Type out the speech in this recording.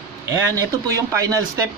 Ayan, ito po yung final step.